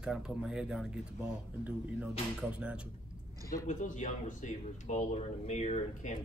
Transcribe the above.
Kind of put my head down and get the ball and do what comes natural. With those young receivers, Boller and Amir and Cam.